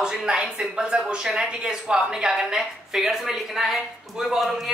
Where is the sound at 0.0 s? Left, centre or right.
Centre.